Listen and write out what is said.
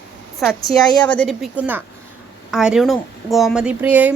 സച്ചിയായി അവതരിപ്പിക്കുന്ന അരുണും ഗോമതി പ്രിയയും.